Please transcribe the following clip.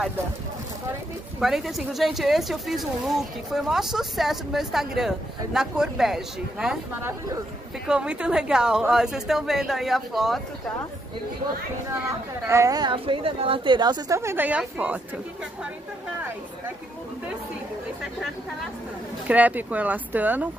45. 45. Gente, esse eu fiz um look que foi o maior sucesso no meu Instagram, na cor bege, né? Maravilhoso. Ficou muito legal. Ó, vocês estão vendo aí a foto, tá? Ele ficou fenda na lateral. É, a fenda na lateral. Vocês estão vendo aí a foto. Esse aqui que é R$ 40. Aqui muda o tecido. Esse é crepe com elastano. Crepe com elastano,